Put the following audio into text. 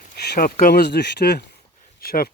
Şapkamız düştü.